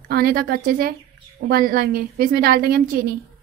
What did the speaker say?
आने तक अच्छे से उबाल लाएंगे। फिर इसमें डाल देंगे हम चीनी।